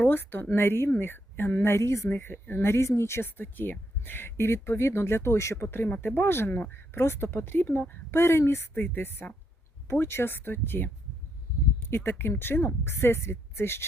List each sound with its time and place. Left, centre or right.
0.0 s speech: left
1.5 s speech: left
2.0 s speech: left
3.3 s speech: left
5.6 s speech: left
8.2 s speech: left
8.7 s speech: left